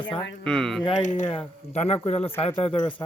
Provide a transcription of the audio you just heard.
Sir. ಹಿಂಗಾಗಿ ದನ ಕುರಿಯೆಲ್ಲ ಸಾಯ್ತಾ ಇದ್ದಾವೆ ಸರ್.